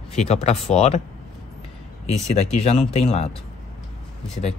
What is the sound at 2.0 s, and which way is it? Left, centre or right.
Speech, centre.